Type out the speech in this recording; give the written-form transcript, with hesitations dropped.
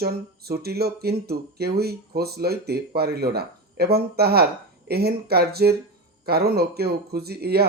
ছুটিল, কিন্তু কেহই খোঁজ লইতে পারিল না এবং তাহার এহেন কার্যের কারণও কেহ খুঁজিয়া।